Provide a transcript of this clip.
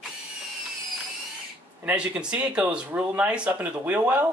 And as you can see, it goes real nice up into the wheel well.